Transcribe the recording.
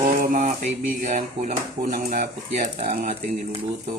Mga kaibigan, kulang po ng lapot yata ang ating niluluto.